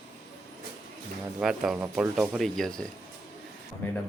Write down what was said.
વાતાવરણમાં પલટો ફરી ગયો છે. મેડમ.